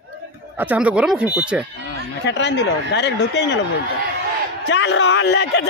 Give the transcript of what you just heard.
আচ্ছা, हम তো গরম মুখী করছে। খেটরাইন দিল, ডাইরেক্ট ঢুকেই গেল বলতে। চল রোহন, লেকে।